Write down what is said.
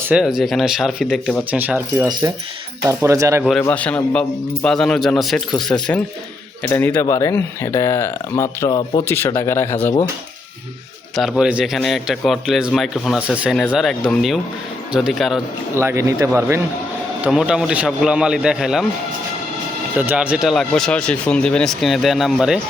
আছে, যেখানে শার্পি দেখতে পাচ্ছেন, শার্পিও আছে। তারপরে যারা ঘরে বাজানোর জন্য সেট খুঁজতেছেন এটা নিতে পারেন, এটা মাত্র 2500 টাকা রাখা যাব। তারপরে যেখানে একটা কর্ডলেস মাইক্রোফোন আছে সেনেজার, একদম নিউ, যদি কারো লাগে নিতে পারবেন। তো মোটামুটি সবগুলো মালই দেখাইলাম। তো যার যেটা লাগবে সরাসরি ফোন দিবেন স্ক্রিনে দেওয়া নাম্বারে।